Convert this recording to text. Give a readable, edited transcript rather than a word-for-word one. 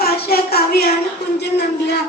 ഭാഷാ കവിയാണ് കുഞ്ചൻ നമ്പ്യാർ.